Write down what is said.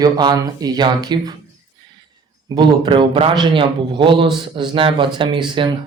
Йоанн і Яків. Було преображення, був голос з неба, це мій син.